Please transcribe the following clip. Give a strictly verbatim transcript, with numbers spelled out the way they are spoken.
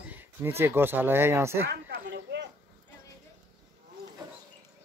नीचे गौशाला है यहाँ से।